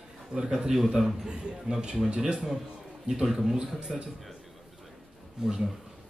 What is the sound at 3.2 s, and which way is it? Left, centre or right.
Speech, centre.